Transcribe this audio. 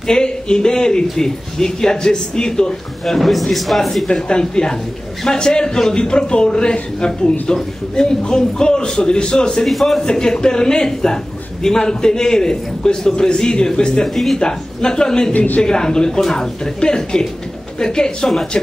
E i meriti di chi ha gestito questi spazi per tanti anni, ma cercano di proporre appunto un concorso di risorse e di forze che permetta di mantenere questo presidio e queste attività, naturalmente integrandole con altre. Perché? Perché insomma c'è